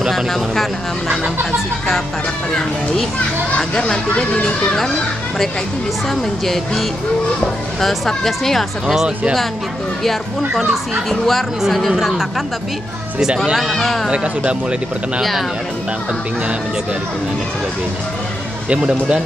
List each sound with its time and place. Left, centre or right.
0.1 s speech: centre
3.5 s speech: left
6.0 s speech: centre
10.5 s speech: centre
13.7 s speech: centre
14.1 s speech: right
18.7 s speech: centre